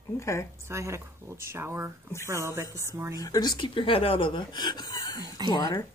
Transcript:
Okay. So I had a cold shower for a little bit this morning. Or just keep your head out of the water.